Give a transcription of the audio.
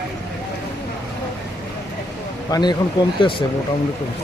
পানি এখন কমতেছে, মোটামুটি কমছে।